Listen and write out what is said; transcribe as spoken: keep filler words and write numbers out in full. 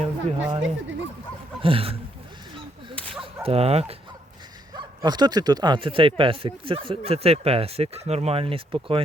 Вбігає. Так. А хто це тут? А, це цей песик. Це, це, це цей песик нормальний, спокійний.